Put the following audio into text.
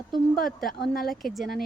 ತುಂಬ ಹತ್ರ, ಒಂದು ನಾಲ್ಕು ಹೆಜ್ಜೆ. ನಾನು.